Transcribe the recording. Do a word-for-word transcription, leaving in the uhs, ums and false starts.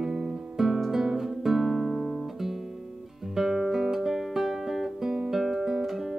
(no speech)